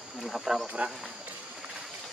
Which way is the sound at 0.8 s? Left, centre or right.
Right.